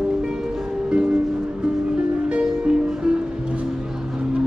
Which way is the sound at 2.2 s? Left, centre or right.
Right.